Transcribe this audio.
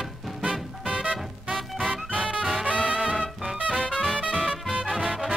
(no speech)